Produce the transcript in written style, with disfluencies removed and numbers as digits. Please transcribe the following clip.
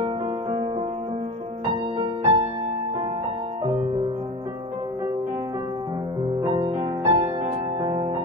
(no speech)